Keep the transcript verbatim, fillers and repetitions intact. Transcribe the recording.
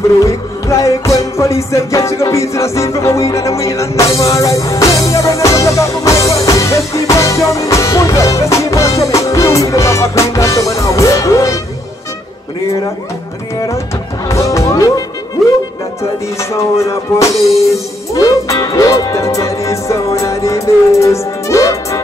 For the week, like when police them catch you beat in a scene from a weed and the wheel and them alright. Yeah, me a run them block off my right. Let's keep on drumming, put up, let's keep on drumming. To the weed them a green and them and a whoop whoop. When you hear that? When you hear that? Whoop whoop. That's the sound of police. Whoop whoop. That's the sound of the bass. Whoop.